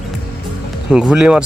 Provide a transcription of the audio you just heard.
গুলি।